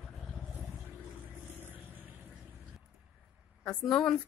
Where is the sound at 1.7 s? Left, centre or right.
Right.